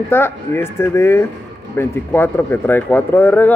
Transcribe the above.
Y este de 24 que trae 4 de regalo.